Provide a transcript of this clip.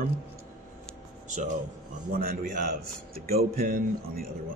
So on one end we have the go pin, on the other